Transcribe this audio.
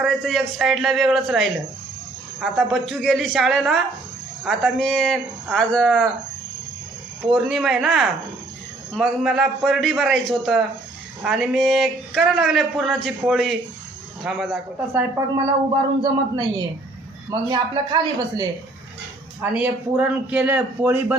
करायचं एक साईडला वेगळंच राहिलं. आता बच्चू गेली शाळेला. आता मी आज पौर्णिमा आहे ना, मग मला परडी भरायचं होतं आणि मी करायला लागले पुरणाची पोळी. थांबा दाखव. आता स्वयंपाक मला उभारून जमत नाही आहे, मग मी आपल्या खाली बसले आणि हे पुरण केले, पोळी.